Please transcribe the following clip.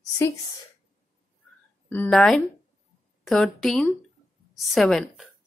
6, 9, 13, 7.